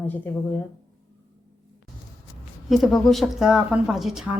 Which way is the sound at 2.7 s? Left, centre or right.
Centre.